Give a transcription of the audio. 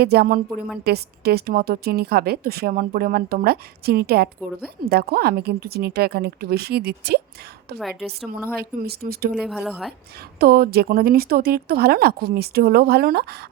যেমন পরিমাণ test test মতো চিনি খাবে, তো সেমন পরিমাণ তোমরা চিনিটা অ্যাড করবে। দেখো আমি কিন্তু চিনিটা এখানে একটু বেশিই দিচ্ছি। তো ফ্রায়েড রাইসটা মনে হয় একটু মিষ্টি মিষ্টি হলেই ভালো হয়। তো যে কোনো জিনিস তো অতিরিক্ত ভালো না, খুব মিষ্টি হলেও ভালো না।